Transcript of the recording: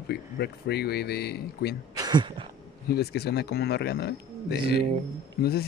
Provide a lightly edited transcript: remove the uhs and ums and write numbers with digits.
Break Free, güey, de Queen. ¿Ves que suena como un órgano, güey? No sé si.